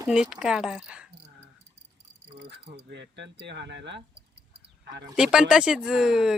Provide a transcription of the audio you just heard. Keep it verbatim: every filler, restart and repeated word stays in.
नीट काढा. भेटन ते हाणायला. ती पण तशीच.